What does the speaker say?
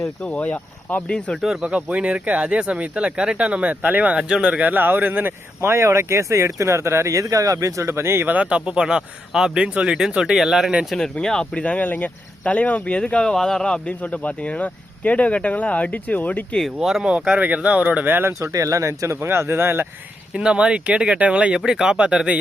இருக்கு ஓயா அப்படின்னு சொல்லிட்டு ஒரு பக்கம் போயின்னு இருக்க, அதே சமயத்தில் கரெக்டாக நம்ம தலைவன் அர்ஜுன் இருக்கார்ல, அவர் வந்து மாயாவோட கேஸை எடுத்து நடத்துறாரு. எதுக்காக அப்படின்னு சொல்லிட்டு பார்த்தீங்கன்னா, இவ தான் தப்பு பண்ணா அப்படின்னு சொல்லிட்டு எல்லாரும் நினச்சின்னு இருப்பீங்க. அப்படிதாங்க இல்லைங்க. தலைவன் இப்போ எதுக்காக வாதாடுறா அப்படின்னு சொல்லிட்டு பார்த்தீங்கன்னா, கேடு கட்டங்களை அடித்து ஒடுக்கி ஓரமாக உட்கார வைக்கிறது தான் அவரோட வேலைன்னு சொல்லிட்டு எல்லாம் நினச்சின்னு இருப்பாங்க. அதுதான் இல்லை, இந்த மாதிரி கேடு கட்டவங்களை எப்படி காப்பாற்றுறது?